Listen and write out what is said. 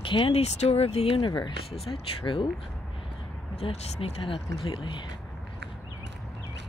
Candy store of the universe. Is that true? Or did I just make that up completely?